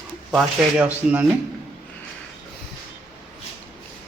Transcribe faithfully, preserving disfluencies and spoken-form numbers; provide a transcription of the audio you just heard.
Wash area వస్తుందండి.